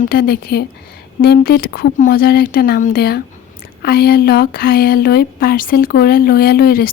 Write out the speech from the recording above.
দেখে। নেমপ্লেট খুব মজার একটা নাম দেয়া। আয়া ল খায়া লই পার্সেল করে লইয়া লই।